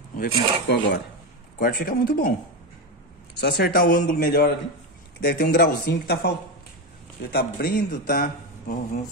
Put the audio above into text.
Vamos ver como que ficou agora. O corte fica muito bom. Só acertar o ângulo melhor ali. Que deve ter um grauzinho que tá faltando. Ele tá abrindo, tá? Vamos.